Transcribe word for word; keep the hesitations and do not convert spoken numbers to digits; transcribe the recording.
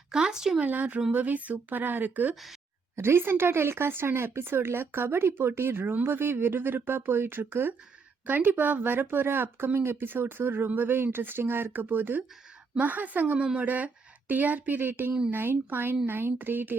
Costume எல்லாம் ரொம்பவே சூப்பராக இருக்குது. ரீசெண்டாக டெலிகாஸ்ட் ஆன எபிசோடில் கபடி போட்டி ரொம்பவே விறுவிறுப்பாக போயிட்டுருக்கு. கண்டிப்பாக வரப்போகிற அப்கமிங் எபிசோட்ஸும் ரொம்பவே இன்ட்ரெஸ்டிங்காக இருக்க போது. மகா சங்கமமோட T R P rating nine point nine three.